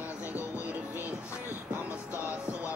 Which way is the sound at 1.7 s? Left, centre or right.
Left.